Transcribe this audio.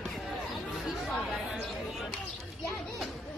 Yeah, it is.